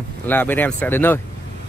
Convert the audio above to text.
là bên em sẽ đến nơi.